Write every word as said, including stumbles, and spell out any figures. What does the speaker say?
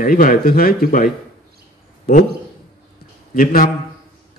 Nhảy về tư thế chuẩn bị. Bốn. Nhịp năm.